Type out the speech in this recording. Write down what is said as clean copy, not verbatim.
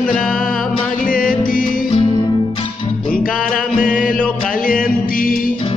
Maglietti, un caramelo caliente.